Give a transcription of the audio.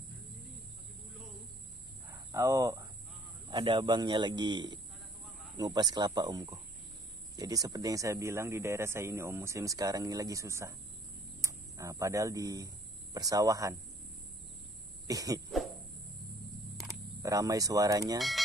Oh, ada abangnya lagi ngupas kelapa omku. Jadi seperti yang saya bilang, di daerah saya ini om, musim sekarang ini lagi susah. Nah, padahal di persawahan ramai suaranya.